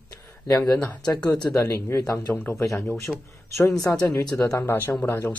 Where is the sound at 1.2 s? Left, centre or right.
Centre.